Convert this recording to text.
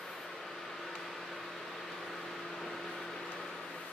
(no speech)